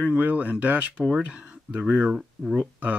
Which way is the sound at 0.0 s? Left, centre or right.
Right.